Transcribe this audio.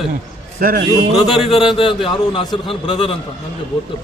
Sir. ಇವ್ರು brother ಇದಾರೆ ಅಂತ, ಯಾರು ನಾಸಿರ್ ಖಾನ್ ಬ್ರದರ್ ಅಂತ ನನಗೆ ಗೊತ್ತು.